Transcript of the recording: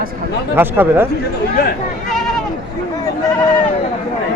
ঘাস খাবে না?